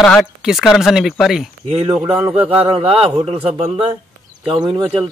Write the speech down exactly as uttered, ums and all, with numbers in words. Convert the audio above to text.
रहा, किस कारण से नहीं बिक पा रही? यही लॉकडाउन के कारण रहा, होटल सब बंद है, चाउमीन में चलते।